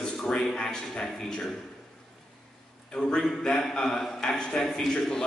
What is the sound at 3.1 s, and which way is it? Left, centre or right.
A man's voice, centre.